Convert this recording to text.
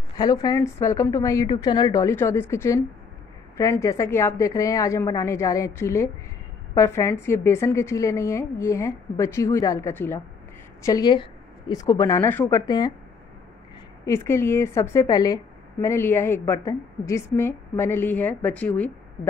Hello friends, welcome to my YouTube channel Dolly Chaudhary's kitchen. Friends, जैसा कि आप देख रहे हैं, आज हम बनाने जा रहे हैं चीले। पर फ्रेंड्स, ये बेसन के चीले नहीं हैं, ये हैं बची हुई दाल का चीला। चलिए इसको बनाना शुरू करते हैं। इसके लिए सबसे पहले मैंने लिया है एक बर्तन, जिसमें मैंने ली है बची हुई।